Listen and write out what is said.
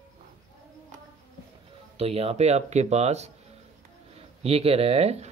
तो यहाँ पे आपके पास ये कह रहा है।